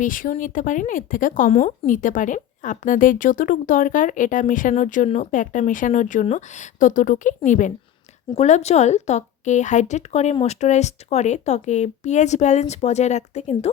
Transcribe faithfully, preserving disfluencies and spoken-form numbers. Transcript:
বেশিও নিতে পারেন, এর থেকে কমও নিতে পারেন। আপনাদের যতটুকু দরকার এটা মেশানোর জন্য, প্যাকটা মেশানোর জন্য ততটুকুই নেবেন। গোলাপ জল ত্বককে হাইড্রেট করে, ময়শ্চারাইজ করে, ত্বকে পিএইচ ব্যালেন্স বজায় রাখতে কিন্তু।